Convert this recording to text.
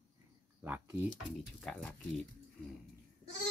Laki, ini juga laki.